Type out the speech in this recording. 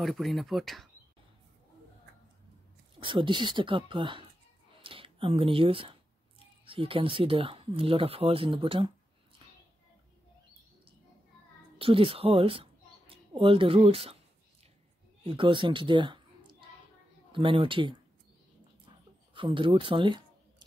How to put in a pot. So this is the cup I'm going to use. So you can see the lot of holes in the bottom. Through these holes, all the roots, it goes into the manure tea from the roots only.